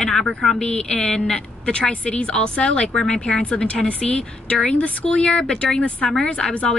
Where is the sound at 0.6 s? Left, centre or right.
Left.